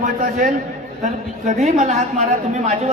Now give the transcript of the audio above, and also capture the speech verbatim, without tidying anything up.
असेल तर कधीही मला हाक मारा. तुम्ही माझी.